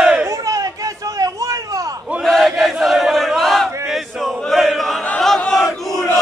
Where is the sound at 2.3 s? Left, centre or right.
Centre.